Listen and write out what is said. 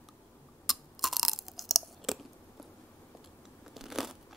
(no speech)